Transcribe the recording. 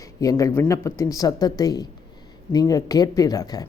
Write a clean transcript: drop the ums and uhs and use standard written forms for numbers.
எங்கள் விண்ணப்பத்தின் சத்தத்தை நீங்கள் கேட்பீராக.